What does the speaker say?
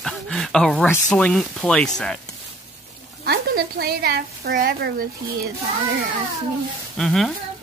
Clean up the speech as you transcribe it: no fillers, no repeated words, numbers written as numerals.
A wrestling playset. I'm gonna play that forever with you, Father. Mm-hmm.